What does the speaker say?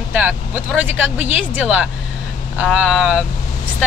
Так, вот вроде как бы ездила,